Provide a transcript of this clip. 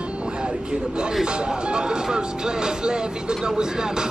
On how to get up off the sideline. Up in first class, laugh even though it's not.